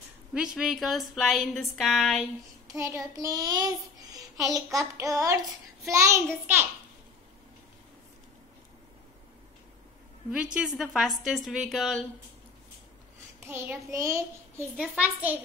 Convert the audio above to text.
Which vehicles fly in the sky? Aeroplanes, helicopters fly in the sky. Which is the fastest vehicle? Aeroplane is the fastest.